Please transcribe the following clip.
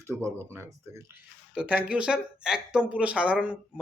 শিখতেও পারবো আপনার কাছ থেকে। তো thank you sir, একদম পুরো সাধারণ।